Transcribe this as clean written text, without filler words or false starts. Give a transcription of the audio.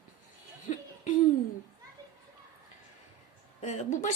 Bu